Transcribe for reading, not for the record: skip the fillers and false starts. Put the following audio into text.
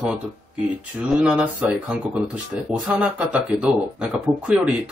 その時17歳、韓国の年で幼かったけど、なんか僕より。